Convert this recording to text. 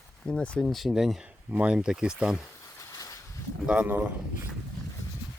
І на сьогоднішній день маємо такий стан даного.